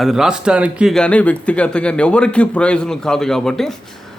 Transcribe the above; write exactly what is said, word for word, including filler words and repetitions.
అది రాష్ట్రానికి కానీ వ్యక్తిగతంగా ఎవరికి ప్రయోజనం కాదు. కాబట్టి.